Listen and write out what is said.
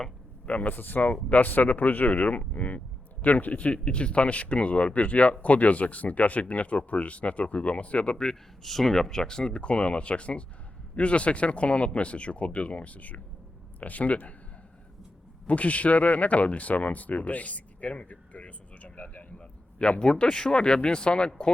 Ben mesela sınav derslerde proje veriyorum. Diyorum ki iki tane şıkkınız var. Bir, ya kod yazacaksınız, gerçek bir network projesi, network uygulaması ya da bir sunum yapacaksınız, bir konu anlatacaksınız. %80 konu anlatmayı seçiyor, kod yazmamayı seçiyor. Yani şimdi bu kişilere ne kadar bilgisayar mühendisi Burada diyebiliriz? Eksiklikleri mi görüyorsunuz hocam ilerleyen yıllarda? Ya burada şu var ya, bir insana kod